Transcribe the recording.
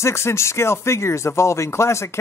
6-inch scale figures evolving classic